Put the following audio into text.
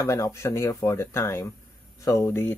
Have an option here for the time. So the